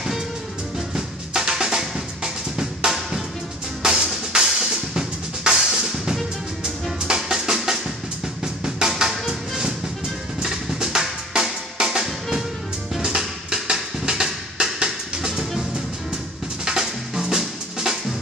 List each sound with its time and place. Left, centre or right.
0.7 s drum: centre
3.8 s music: right
4.3 s drum kit: centre
7.2 s music: centre
10.4 s drum: centre
13.2 s music: centre
16.6 s drum: centre